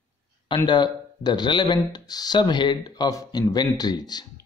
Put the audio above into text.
under the relevant subhead of inventories.